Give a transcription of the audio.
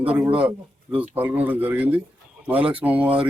అందరూ కూడా ఈరోజు పాల్గొనడం జరిగింది. మహాలక్ష్మి అమ్మవారి.